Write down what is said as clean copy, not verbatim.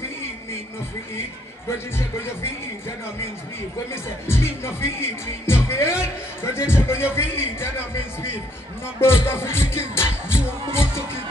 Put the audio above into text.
Eat meat, no fi eat. Vegetable you fi eat, that no means beef. When me say meat no fi eat, meat no fi eat. Vegetable you fi eat, that no means beef. No burger fi the king, no bone to king.